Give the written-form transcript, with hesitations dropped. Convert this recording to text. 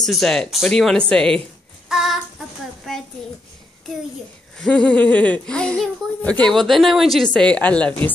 Suzette? What do you want to say? Happy birthday to you. Okay, well then I want you to say, I love you,